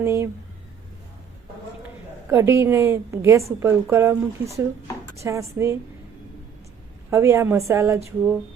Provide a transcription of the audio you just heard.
અને કઢીને ગેસ ઉપર ઉકળવા મૂકીશું છાશને. હવે આ મસાલા જુઓ.